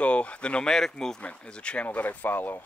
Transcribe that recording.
So the Nomadic Movement is a channel that I follow.